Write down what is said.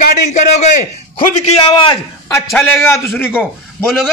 Recording करोगे, खुद की आवाज अच्छा लगेगा दूसरी को बोलोगे।